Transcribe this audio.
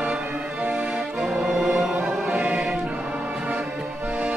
Holy night.